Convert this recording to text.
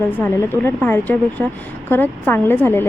झालेले आहेत. उलट बाहेरच्यापेक्षा खरंच चांगले झालेले.